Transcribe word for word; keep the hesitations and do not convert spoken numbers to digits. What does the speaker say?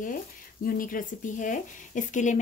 ये unique recipe है। इसके लिए।